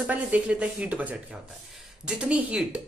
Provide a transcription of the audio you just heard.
पहले देख लेते हैं हीट बजट क्या होता है। जितनी हीट